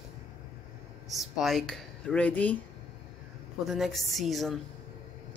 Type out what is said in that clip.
Spike ready for the next season.